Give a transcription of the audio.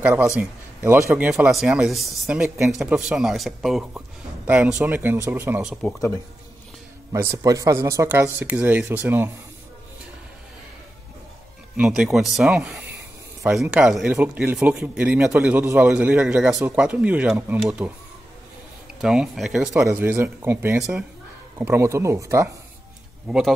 Cara fala assim, é lógico que alguém vai falar assim, ah, mas isso não é mecânico, isso não é profissional, isso é porco. Tá, eu não sou mecânico, não sou profissional, eu sou porco também. Mas você pode fazer na sua casa se você quiser aí, se você não tem condição, faz em casa. Ele falou que ele me atualizou dos valores ali, já gastou 4 mil já no motor. Então, é aquela história, às vezes compensa comprar um motor novo, tá? Vou botar